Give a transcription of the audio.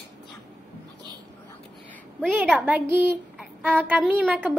Boleh tak bagi kami makan?